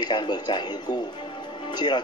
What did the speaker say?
การเบิกจ่ายเงินกู้ ที่เรา